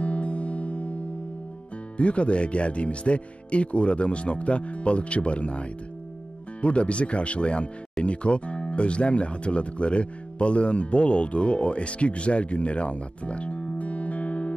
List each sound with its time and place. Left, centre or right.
0.0 s music: left
2.0 s speech: left